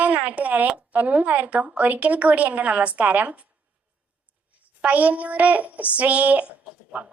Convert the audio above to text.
നാട്ടുകാരെ എല്ലാവർക്കും ഒരിക്കൽ കൂടി എന്റെ നമസ്കാരം. പയ്യന്നൂർ ശ്രീ.